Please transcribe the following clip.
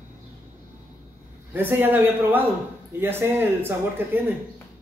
Ese ya lo había probado y ya sé el sabor que tiene.